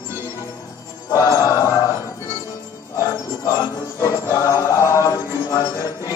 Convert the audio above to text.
Παντού, παντού, πάνω στο χάρτη μαζευτήκαμε.